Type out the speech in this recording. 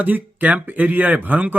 Camp এরিয়ায় ভয়ঙ্কর।